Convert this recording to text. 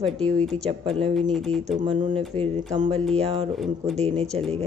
फटी हुई थी, चप्पल भी नहीं थी, तो मनु ने फिर कंबल लिया और उनको देने चले गए।